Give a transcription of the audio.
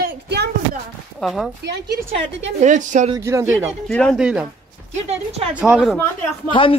Deyən burada. Aha. Deyən gir içəridə, deyən. Heç içəri girən deyiləm. Girən deyiləm. Gir dedim içəridə. Çağırın. Axmağı bir axmaq. Təmiz.